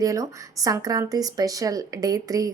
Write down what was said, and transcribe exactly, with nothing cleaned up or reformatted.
వీడియోలో Sankranti special day three.